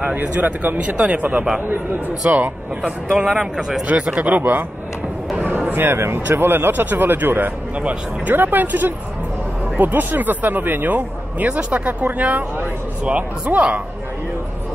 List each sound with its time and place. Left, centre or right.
0.1 s speech: right
3.3 s speech: centre
3.8 s speech: right
5.7 s speech: right